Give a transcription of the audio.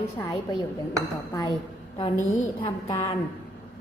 ใช้ประโยชน์อย่างอื่นต่อไป ตอนนี้ทำการ